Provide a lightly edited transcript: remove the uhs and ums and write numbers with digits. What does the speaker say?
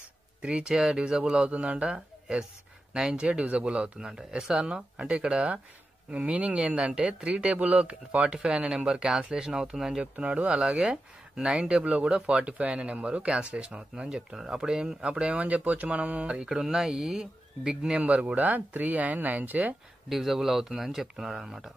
3 చే డివిజబుల్ అవుతుందంట, ఎస్. 9 చే డివిజబుల్ అవుతుందంట, ఎస్ అన్నో. అంటే ఇక్కడ మీనింగ్ ఏంటంటే 3 టేబుల్లో 45 అనే నెంబర్ క్యాన్సిలేషన్ అవుతుందని చెప్తున్నాడు. అలాగే 9 టేబుల్లో కూడా 45 అనే నెంబరు క్యాన్సిలేషన్ అవుతుందని చెప్తున్నాడు. అప్పుడు ఏమని చెప్పొచ్చు మనము? ఇక్కడ ఉన్న ఈ బిగ్ నెంబర్ కూడా 3 అండ్ 9 చే డివిజబుల్ అవుతుందని చెప్తున్నాడు అనమాట.